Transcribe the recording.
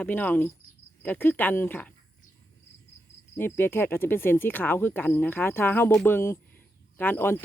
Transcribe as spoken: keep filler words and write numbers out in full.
พี่น้องนี่ ก็คือกันค่ะ นี่เปียแค่ก็จะเป็นเส้นสีขาวคือกันนะคะ ถ้าเฮาบ่เบิง การอ่อน